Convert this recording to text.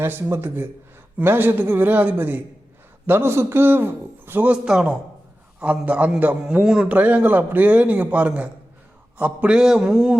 சிம்மத்துக்கு, மேஷத்துக்கு விரையாதிபதி, தனுசுக்கு சுகஸ்தானம். அந்த அந்த 3 ட்ரையாங்கிள் அப்படியே நீங்கள் பாருங்கள், அப்படியே 3.